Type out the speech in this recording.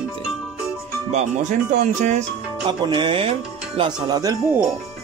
Vamos entonces a poner las alas del búho.